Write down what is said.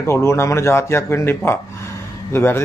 ඔළුව නමන ජාතියක් වෙන්න එපා. වැරදි.